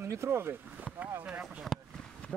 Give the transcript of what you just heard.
Не трогай. Давай, я пошел.